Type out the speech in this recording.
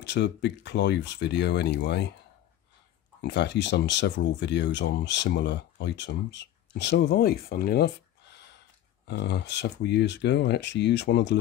To BigClive's video anyway. In fact, he's done several videos on similar items. And so have I, funnily enough. Several years ago, I actually used one of the